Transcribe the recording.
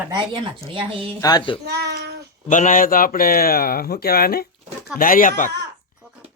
ડાયરિયાના જોયા હે. હા, તો બનાવ્યો તો આપણે શું કહેવાય ને, ડાયરિયા પાક.